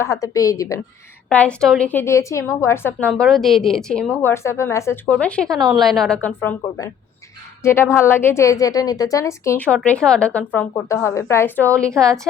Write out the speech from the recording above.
হাতে পেয়ে দিবেন। প্রাইসটাও লিখে দিয়েছি, ইমো হোয়াটসঅ্যাপ নাম্বারও দিয়ে দিয়েছি। ইমো হোয়াটসঅ্যাপে মেসেজ করবেন, সেখানে অনলাইনে অর্ডার কনফার্ম করবেন। যেটা ভাল লাগে, যে যেটা নিতে চান স্ক্রিনশট রেখে অর্ডার কনফার্ম করতে হবে। প্রাইসটাও লেখা আছে।